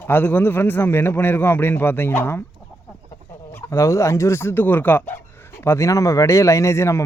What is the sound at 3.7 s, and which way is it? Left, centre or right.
A man's voice, left.